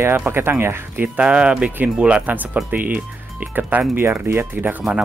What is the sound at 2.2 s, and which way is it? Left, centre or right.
Speech, right.